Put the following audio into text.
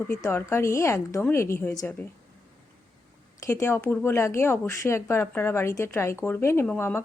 তরকারি একদম রেডি হয়ে যাবে। খেতে অপূর্ব লাগে, অবশ্যই একবার আপনারা বাড়িতে ট্রাই করবেন এবং আমাকে।